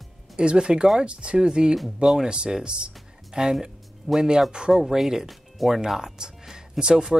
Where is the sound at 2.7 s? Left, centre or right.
Right.